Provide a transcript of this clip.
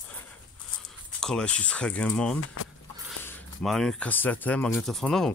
Kolesi z Hegemon. Mamy kasetę magnetofonową.